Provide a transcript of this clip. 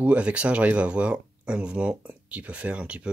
Avec ça, j'arrive à avoir un mouvement qui peut faire un petit peu.